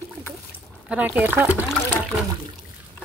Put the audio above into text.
Ora ketok.